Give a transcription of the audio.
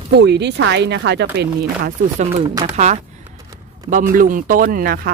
ปุ๋ยที่ใช้นะคะจะเป็นนี้นะคะสูตรเสมอนะคะ บำรุงต้นนะคะ